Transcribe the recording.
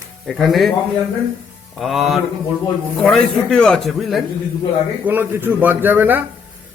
এখানে। আর কড়াইশুটিও আছে, বুঝলেন, কোনো কিছু বাদ যাবে না।